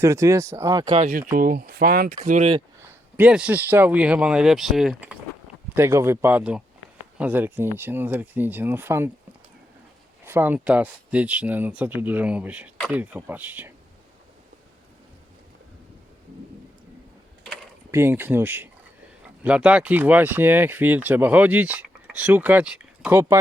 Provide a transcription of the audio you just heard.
Który tu jest? A Kaziu tu fant, który pierwszy strzał i chyba najlepszy tego wypadu. No zerknijcie, no zerknijcie, no fantastyczne, no co tu dużo mówić, tylko patrzcie. Piękniusi. Dla takich właśnie chwil trzeba chodzić, szukać, kopać.